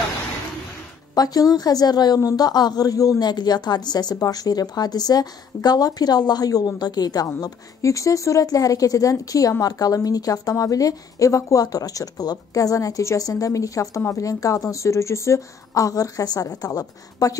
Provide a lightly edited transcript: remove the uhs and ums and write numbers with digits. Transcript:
Bakının Xəzər rayonunda ağır yol nəqliyyat hadisəsi baş verib. Hadisə Qala Pirallahı yolunda qeydə alınıb. Yüksək sürətlə hərəkət edən Kia markalı minik avtomobili evakuatora çırpılıb. Qəza nəticəsində minik avtomobilin qadın sürücüsü ağır xəsarət alıb. Bakı